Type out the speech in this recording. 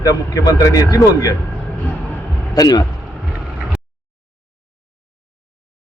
त्या मुख्यमंत्र्यांनी याची नोंद घ्यावी. धन्यवाद.